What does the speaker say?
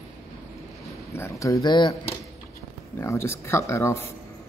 That'll do there. Now I'll just cut that off.